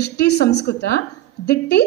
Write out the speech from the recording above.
ದೃಷ್ಟಿ ಸಂಸ್ಕೃತ, ದಿಟ್ಟಿ.